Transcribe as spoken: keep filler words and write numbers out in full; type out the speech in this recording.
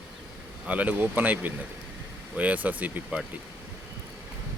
Already open అయిపోయింది అది YSRCP party.